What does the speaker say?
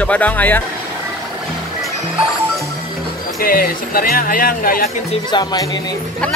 Coba dong ayah. Oke, sebenarnya ayah nggak yakin sih bisa main ini.